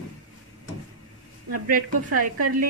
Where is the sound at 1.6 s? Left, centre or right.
Right.